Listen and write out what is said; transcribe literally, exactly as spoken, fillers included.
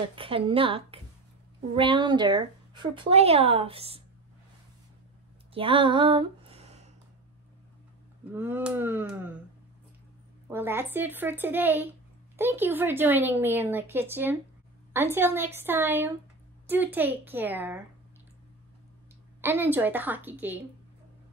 The Canuck rounder for playoffs. Yum. Mmm. Well, that's it for today. Thank you for joining me in the kitchen. Until next time, do take care and enjoy the hockey game.